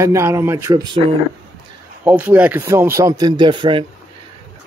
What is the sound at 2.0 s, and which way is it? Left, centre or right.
Speech, centre.